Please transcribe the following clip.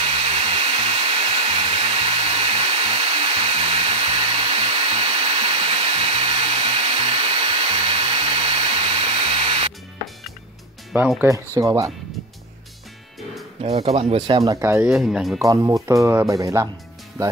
Vâng, ok, xin chào các bạn. Các bạn vừa xem là cái hình ảnh của con motor 775. Đấy.